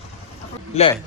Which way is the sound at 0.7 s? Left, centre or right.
Centre.